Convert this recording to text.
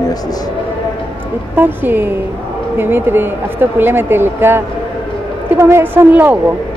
Της. Υπάρχει, Δημήτρη, αυτό που λέμε τελικά, τι είπαμε σαν λόγο.